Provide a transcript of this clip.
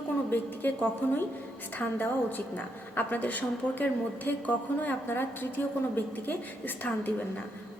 কোনো ব্যক্তিকে কখনোই স্থান দেওয়া উচিত না। আপনাদের সম্পর্কের মধ্যে কখনোই আপনারা তৃতীয় কোনো ব্যক্তিকে স্থান দিবেন না।